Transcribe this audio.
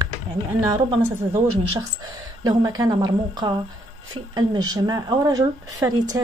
يعني أن ربما ستتزوج من شخص له مكانة مرموقة في المجتمع أو رجل ثري.